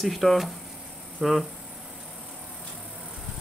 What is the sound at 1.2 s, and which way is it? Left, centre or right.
Speech, right.